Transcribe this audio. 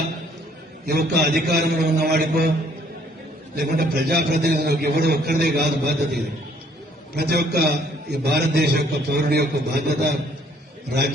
ఈ యొక్క అధికారంలో ఉన్నవాడికో లేకుంటే ప్రజాప్రతినిధులకు ఎవరో ఒక్కరిదే కాదు బాధ్యత ఇది. ప్రతి ఒక్క ఈ భారతదేశ యొక్క పౌరుడి యొక్క బాధ్యత.